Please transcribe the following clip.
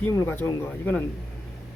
비물 가져온 거 이거는.